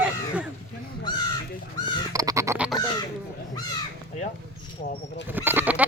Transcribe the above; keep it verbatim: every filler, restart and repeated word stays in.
అయ్యా, ఒకరొకరు.